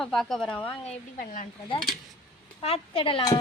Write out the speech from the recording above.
பார்க்க போகிறோம். வாங்க எப்படி பண்ணலான்றதை பார்த்துடலாம்.